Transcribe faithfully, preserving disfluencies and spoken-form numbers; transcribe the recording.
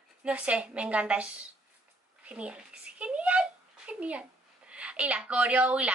No sé, me encanta, es genial, es genial, genial. Y la coreo y la